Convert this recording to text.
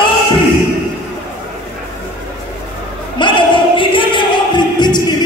Aubrey. Man of God, e get where Aubrey beat me.